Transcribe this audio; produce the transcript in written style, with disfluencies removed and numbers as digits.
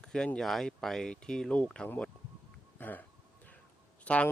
เคลื่อนย้ายไปที่ลูกทั้งหมด สร้าง